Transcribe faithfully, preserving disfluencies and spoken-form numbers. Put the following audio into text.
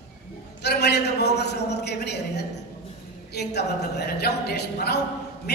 तर मैले त बहुमत बहुमत केही पनि हेरिनँ नि त। एकताबद्ध भएर जाउँ, देश बनाऊ।